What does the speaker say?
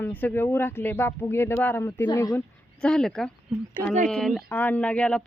आम्ही सगळे उराकले, बापू गेले बारामती निघून. झालं का? आणि अण्णा गेला.